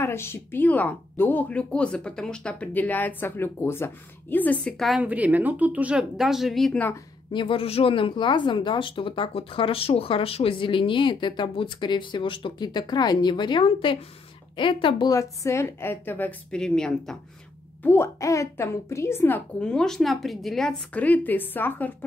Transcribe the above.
Расщепила до глюкозы, потому что определяется глюкоза. И засекаем время. Но тут уже даже видно невооруженным глазом, да, что вот так вот хорошо-хорошо зеленеет. Это будет, скорее всего, что какие-то крайние варианты. Это была цель этого эксперимента. По этому признаку можно определять скрытый сахар в